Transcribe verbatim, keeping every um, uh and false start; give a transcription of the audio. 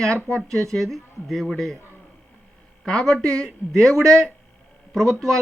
ఏర్పాటు చేసేది దేవుడే. కాబట్టి దేవుడే ప్రభుత్వాలు.